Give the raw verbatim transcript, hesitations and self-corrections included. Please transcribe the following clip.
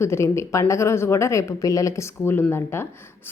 కుదిరింది. పండగ రోజు కూడా రేపు పిల్లలకి స్కూల్ ఉందంట.